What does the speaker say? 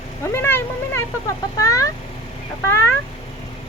Mummy नाही, mummy नाही, पप्पा, पप्पा, पप्पा.